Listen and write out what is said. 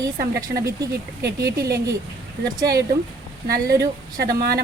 ഈ സംരക്ഷണ ഭിത്തി കെട്ടിയിട്ടില്ലെങ്കിൽ തീർച്ചയായിട്ടും നല്ലൊരു ശതമാനം.